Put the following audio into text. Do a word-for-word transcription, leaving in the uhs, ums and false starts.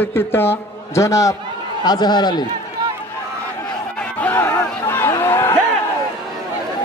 ব্যক্তিত্ব জনাব আজহার আলী।